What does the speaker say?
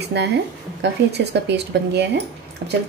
पीसना है। काफ़ी अच्छा इसका पेस्ट बन गया है। अब चलते।